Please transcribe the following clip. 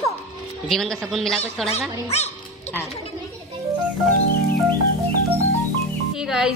जीवन को सुकून मिला कुछ थोड़ा सा। हाँ। Hey guys.